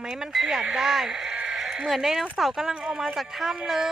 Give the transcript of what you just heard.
ไหมมันขยับได้ เหมือนไดโนเสาร์กำลังออกมาจากถ้ำเล